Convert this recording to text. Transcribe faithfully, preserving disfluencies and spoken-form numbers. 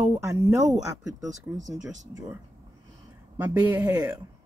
I know I put those screws in the dresser drawer. My bed had.